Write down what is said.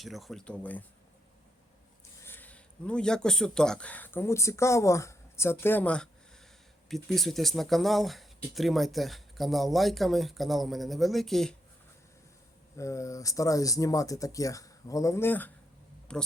4-вольтової. Ну, якось отак. Кому цікаво ця тема, підписуйтесь на канал, підтримайте канал лайками. Канал у мене невеликий. Стараюсь знімати таке головне.